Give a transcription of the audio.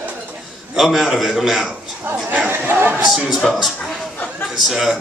I'm out of it. I'm out. As soon as possible. Because